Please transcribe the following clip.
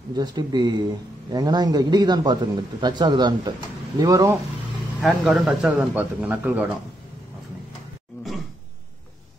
Just இப்படி எங்கன்னா இங்கே இடிக்குதான்னு பார்த்துக்குங்க, டச் ஆகுதான்ட்டு. லிவரும் ஹேண்ட் கார்டும் டச் ஆகுதான்னு பார்த்துக்குங்க, நக்கல் கார்டும்.